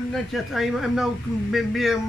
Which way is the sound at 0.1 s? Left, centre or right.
Centre.